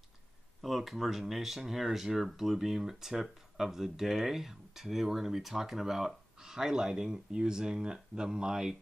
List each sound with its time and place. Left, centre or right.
0.6 s speech: centre